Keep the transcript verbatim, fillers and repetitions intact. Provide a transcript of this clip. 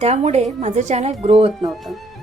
त्यामुळे माझं channel grow होत नव्हतं.